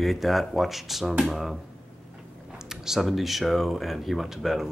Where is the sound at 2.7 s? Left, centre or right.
Centre.